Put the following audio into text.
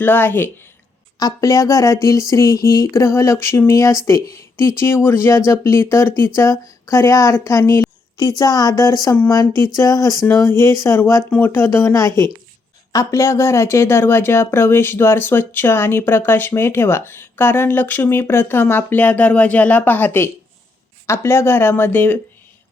आहे. आपल्या घरातील स्त्री ही गृहलक्ष्मी असते. तिची ऊर्जा जपली तर तिचा खऱ्या अर्थाने तिचा आदर, सन्मान, तिचं हसणं हे सर्वात मोठं धन आहे. आपल्या घराचे दरवाजा, प्रवेशद्वार स्वच्छ आणि प्रकाशमय ठेवा, कारण लक्ष्मी प्रथम आपल्या दरवाजाला पाहते. आपल्या घरामध्ये.